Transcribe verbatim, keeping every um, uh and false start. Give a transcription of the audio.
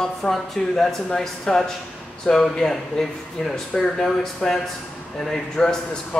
Up front too, that's a nice touch. So again, they've, you know, spared no expense and they've dressed this car.